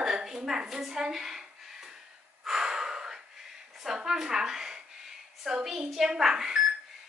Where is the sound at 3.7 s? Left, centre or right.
Centre.